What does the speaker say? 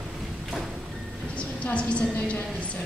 I just wanted to ask, you said no journalists are